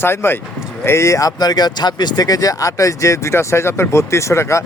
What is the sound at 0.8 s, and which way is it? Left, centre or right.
Speech, left.